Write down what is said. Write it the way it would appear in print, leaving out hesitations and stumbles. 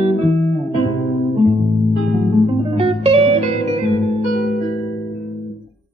(no speech)